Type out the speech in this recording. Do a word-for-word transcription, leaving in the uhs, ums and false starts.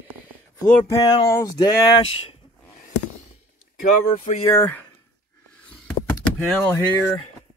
Floor panels, dash, cover for your panel here.